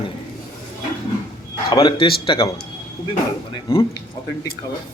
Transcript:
খাবারের টেস্টটা কেমন? খুবই ভালো, মানে অথেন্টিক খাবার।